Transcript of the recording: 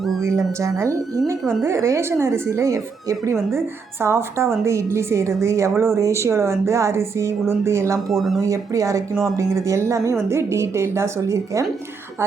இல்லம் சேனல். இன்றைக்கி வந்து ரேஷன் அரிசியில் எப்படி வந்து சாஃப்டாக வந்து இட்லி செய்கிறது, எவ்வளோ ரேஷியோவில் வந்து அரிசி உளுந்து எல்லாம் போடணும், எப்படி அரைக்கணும் அப்படிங்கிறது எல்லாமே வந்து டீட்டெயில்டாக சொல்லியிருக்கேன்.